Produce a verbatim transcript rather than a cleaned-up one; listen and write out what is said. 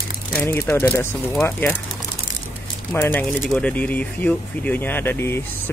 Yang ini kita udah ada semua ya. Kemarin yang ini juga udah di review, videonya ada di.